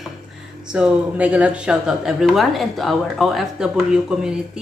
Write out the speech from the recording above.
So, mega love shout out everyone and to our OFW community.